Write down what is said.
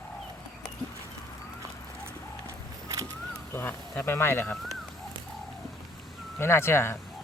ดูฮะแทบไม่ไหม้เลยครับ ไม่น่าเชื่อครับ